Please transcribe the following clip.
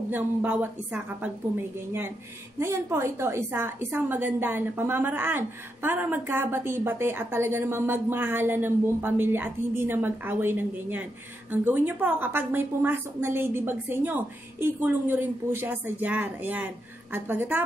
Ng bawat isa kapag po may ganyan. Ngayon po, ito isang maganda na pamamaraan para magkabati-bati at talaga naman magmahalan ng buong pamilya at hindi na mag-away ng ganyan. Ang gawin nyo po, kapag may pumasok na ladybug sa inyo, ikulong nyo rin po siya sa jar. Ayan. At pagkatapos,